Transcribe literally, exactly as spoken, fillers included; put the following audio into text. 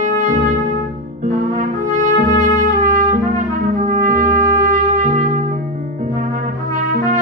(no speech)